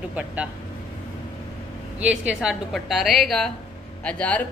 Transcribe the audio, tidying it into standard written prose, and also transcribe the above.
दुपट्टा, ये इसके साथ दुपट्टा रहेगा। 1000।